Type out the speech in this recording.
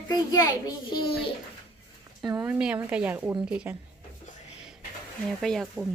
ตัวใหญ่ไปที โอ้ยแมวมันก็อยากอุ่นคือกัน แมวก็อยากอุ่น